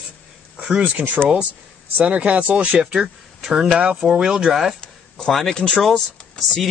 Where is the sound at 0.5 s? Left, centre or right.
Right.